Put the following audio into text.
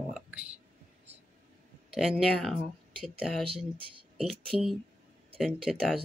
Then now, 2018 to 2000.